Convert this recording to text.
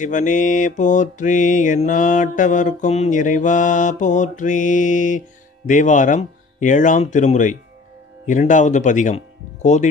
சிவனே போற்றி, எந்நாட்டவர்க்கும் இறைவா போற்றி. தேவாரம் ஏழாம் திருமுறை இரண்டாவது பதிகம். கோதி.